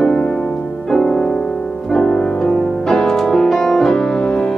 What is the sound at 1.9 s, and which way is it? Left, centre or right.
Music, centre.